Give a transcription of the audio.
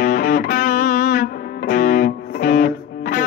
2, 5, 4.